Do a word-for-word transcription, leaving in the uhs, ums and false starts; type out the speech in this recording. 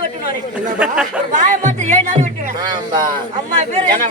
வெட்டுவேன் நானு. வாயை மாத்த ஏழு நாள் வெட்டுவேன். ஆம்பா. அம்மா பேரு.